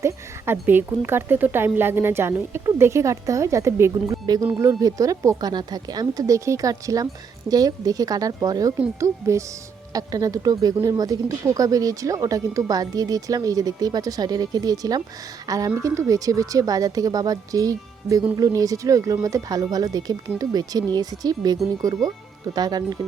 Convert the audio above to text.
আর বেগুন কাটতে তো টাইম লাগে না জানোই, একটু দেখে কাটতে হয় যাতে বেগুনগুলোর ভেতরে পোকা না থাকে। আমি তো দেখেই কাটছিলাম। যাই হোক, দেখে কাটার পরেও কিন্তু বেশ একটা না দুটো বেগুনের মধ্যে কিন্তু পোকা বেরিয়েছিল, ওটা কিন্তু বাদ দিয়ে দিয়েছিলাম। এই যে দেখতেই পাচ্ছ সাইডে রেখে দিয়েছিলাম। আর আমি কিন্তু বেছে বেছে বাজার থেকে বাবা যেই বেগুনগুলো নিয়ে এসেছিলো ওইগুলোর মধ্যে ভালো ভালো দেখে কিন্তু বেছে নিয়ে এসেছি, বেগুনি করব তো তার কারণে।